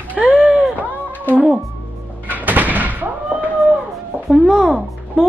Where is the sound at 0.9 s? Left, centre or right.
Right.